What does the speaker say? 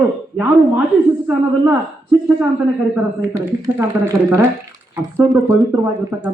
ಯಾರು ಮಾಜಿ ಶಿಕ್ಷಕ ಅನ್ನೋದಲ್ಲ, ಶಿಕ್ಷಕ ಅಂತಾನೆ ಕರೀತಾರೆ ಸ್ನೇಹಿತರೆ, ಶಿಕ್ಷಕ ಅಂತಾನೆ ಕರೀತಾರೆ. ಅಷ್ಟೊಂದು ಪವಿತ್ರವಾಗಿರ್ತಕ್ಕಂಥ.